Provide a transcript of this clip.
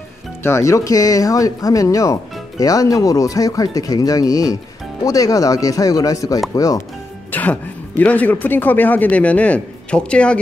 자, 이렇게 하면요, 애완용으로 사육할 때 굉장히 뽀대가 나게 사육을 할 수가 있고요. 자, 이런 식으로 푸딩컵에 하게 되면은 적재하기